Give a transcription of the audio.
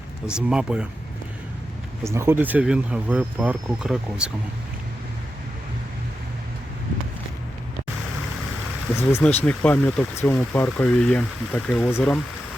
З мапою. Знаходиться він в парку Краковському. З визначних пам'яток в цьому паркові є таке озеро.